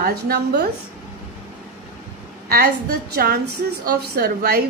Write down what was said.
Large numbers, as the chances of survival.